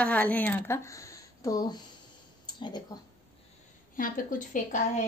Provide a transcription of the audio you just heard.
हाल है यहाँ का। तो ये देखो यहाँ पे कुछ फेंका है।